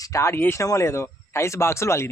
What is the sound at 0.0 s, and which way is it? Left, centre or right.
Speech, left.